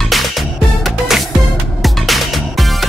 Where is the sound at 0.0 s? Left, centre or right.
Centre.